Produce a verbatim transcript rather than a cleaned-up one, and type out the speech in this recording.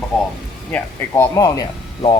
ประกอบเนี่ยไอ้กรอบนอกเนี่ยหล่อ